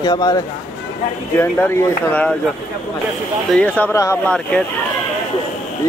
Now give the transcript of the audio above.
हमारे जेंडर ये सब है जो, तो ये सब रहा मार्केट।